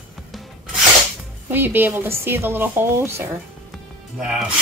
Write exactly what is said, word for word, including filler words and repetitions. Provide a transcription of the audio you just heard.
Will you be able to see the little holes or? No.